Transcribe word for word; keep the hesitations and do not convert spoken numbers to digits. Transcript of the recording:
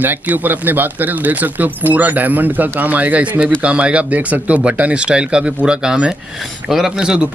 नेक के ऊपर अपने बात करें तो देख सकते हो पूरा डायमंड का काम आएगा, इसमें भी काम आएगा। आप देख सकते हो बटन स्टाइल का भी पूरा काम है। अगर अपने से।